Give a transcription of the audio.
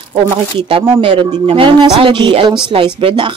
O makikita mo, meron din naman meron nga sila ditong sliced bread na.